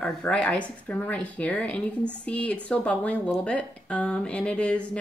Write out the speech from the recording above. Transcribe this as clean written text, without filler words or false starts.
Our dry ice experiment right here, and you can see it's still bubbling a little bit, and it is